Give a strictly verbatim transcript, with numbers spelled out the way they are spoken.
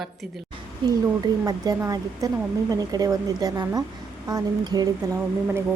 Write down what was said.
ಬರ್ತಿದ್ದಿಲ್ಲ. ಇಲ್ಲಿ ನೋಡ್ರಿ, ಮಧ್ಯಾಹ್ನ ಆಗಿತ್ತು. ನಮ್ಮ ಮಮ್ಮಿ ಮನೆ ಕಡೆ ಬಂದಿದ್ದೆ ನಾನು. ನಿಮ್ಗೆ ಹೇಳಿದ್ದೆ ನಮ್ಮ ಮಮ್ಮಿ ಮನೆಗೆ.